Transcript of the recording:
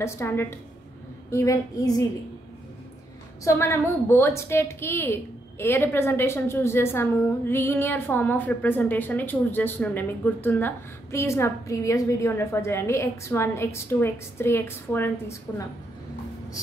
Understand it even easily. So మనము both స్టేట్కి ఏ representation చూస్ చేసాము? Linear form of రిప్రజెంటేషన్ని చూస్ చేస్తుండే, మీకు గుర్తుందా? ప్లీజ్ నా ప్రీవియస్ వీడియోని రెఫర్ చేయండి. X1, X2, X3, X4 అని తీసుకున్నాం.